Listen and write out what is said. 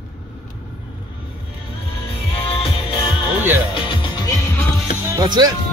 Oh yeah. That's it.